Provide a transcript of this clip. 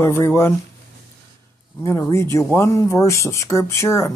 Everyone. I'm going to read you one verse of Scripture. I'm